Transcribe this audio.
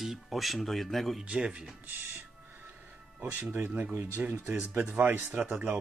8 do 1 i 9. 8 do 1 i 9 to jest B2 i strata dla